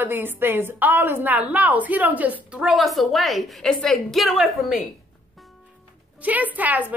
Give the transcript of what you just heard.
These things, all is not lost. He don't just throw us away and say, get away from me. Chastisement.